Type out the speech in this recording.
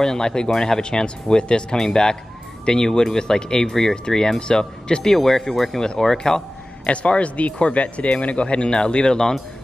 More than likely going to have a chance with this coming back than you would with like Avery or 3M. So just be aware if you're working with Oracal. As far as the Corvette today, I'm gonna go ahead and leave it alone.